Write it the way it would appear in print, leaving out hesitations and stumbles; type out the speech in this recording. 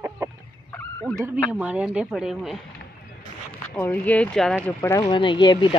उधर भी हमारे अंडे पड़े हुए हैं और ये चारा जो पड़ा हुआ है ना, ये भी।